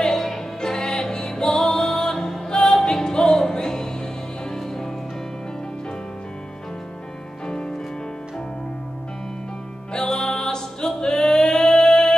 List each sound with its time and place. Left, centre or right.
0.0 s music: centre
7.4 s music: left
9.9 s music: centre